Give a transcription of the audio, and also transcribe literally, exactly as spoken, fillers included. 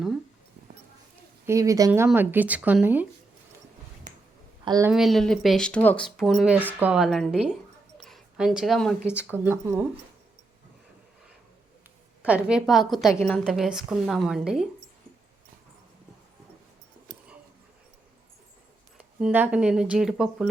ఈ విధంగా మగ్గించుకొని అల్లం వెల్లుల్లి పేస్ట్ ఒక స్పూన్ వేసుకోవాలండి. మంచిగా మగ్గించుకుందాము. కరివేపాకు తగినంత వేసుకుందామండి. ఇందాక నేను జీడిపప్పులు.